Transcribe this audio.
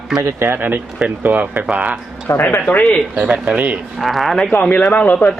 ไม่ใช่แก๊สอันนี้เป็นตัวไฟฟ้า ใช้แบตเตอรี่ ใช้แบตเตอรี่ อ่าฮะในกล่องมีอะไรบ้างโหลเปิด